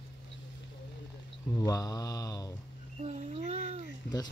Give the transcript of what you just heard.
वाह। 10।